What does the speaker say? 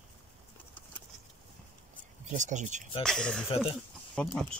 Kreska życia. Tak się robi fetę? Podłącz.